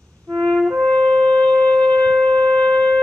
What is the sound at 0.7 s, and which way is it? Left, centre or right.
Shofar, centre.